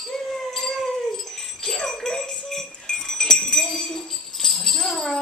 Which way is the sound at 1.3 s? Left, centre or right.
Centre.